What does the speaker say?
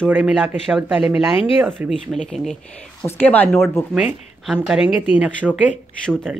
जोड़े मिला के शब्द पहले मिलाएंगे और फिर बीच में लिखेंगे। उसके बाद नोटबुक में हम करेंगे 3 अक्षरों के सूत्र।